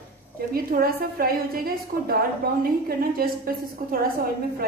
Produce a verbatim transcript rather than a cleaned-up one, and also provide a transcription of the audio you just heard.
जब ये थोड़ा सा फ्राई हो जाएगा, इसको डार्क ब्राउन नहीं करना, जस्ट बस इसको थोड़ा सा ऑयल में फ्राई।